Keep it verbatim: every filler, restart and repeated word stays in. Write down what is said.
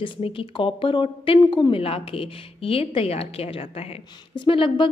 जिसमें कि कॉपर और टिन को मिला के ये तैयार किया जाता है। इसमें लगभग।